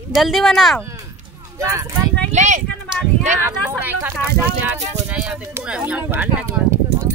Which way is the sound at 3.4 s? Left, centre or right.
Right.